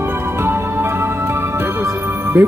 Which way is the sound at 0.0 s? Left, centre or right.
Right.